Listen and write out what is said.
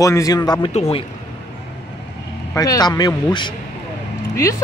O fonezinho não dá muito ruim. Parece que tá meio murcho. Isso?